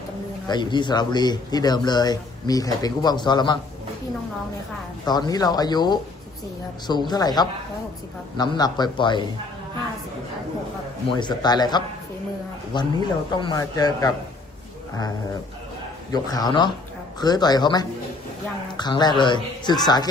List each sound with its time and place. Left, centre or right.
0.4 s a man's voice: centre
5.0 s a man's voice: centre
7.1 s a man's voice: centre
11.1 s a man's voice: centre
16.1 s a man's voice: centre